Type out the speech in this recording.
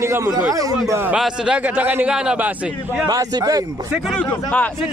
Nika munthu uyu. Basi takanikana basi. Basi pe. Ah.